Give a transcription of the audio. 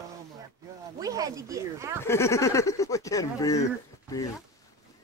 Oh my God. We had to get out. Look at him, beer. Beer. Yeah.